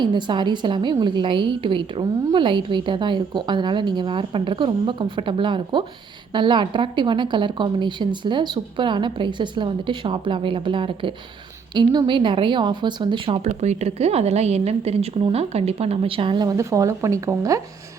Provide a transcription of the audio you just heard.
இந்த சாரீஸ் எல்லாமே உங்களுக்கு லைட் வெயிட், ரொம்ப லைட் வெயிட்டாக தான் இருக்கும். அதனால் நீங்கள் வேர் பண்ணுறதுக்கு ரொம்ப கம்ஃபர்டபுளாக இருக்கும். நல்லா அட்ராக்டிவான கலர் காம்பினேஷன்ஸில் சூப்பரான ப்ரைஸஸில் வந்துட்டு ஷாப்பில் அவைலபிளாக இருக்குது. இன்னுமே நிறைய ஆஃபர்ஸ் வந்து ஷாப்பில் போயிட்டுருக்கு. அதெல்லாம் என்னென்னு தெரிஞ்சுக்கணுன்னா கண்டிப்பாக நம்ம சேனலை வந்து ஃபாலோ பண்ணிக்கோங்க.